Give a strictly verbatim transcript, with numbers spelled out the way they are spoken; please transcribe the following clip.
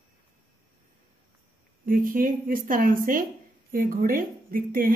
देखिए इस तरह से ये घोड़े दिखते हैं।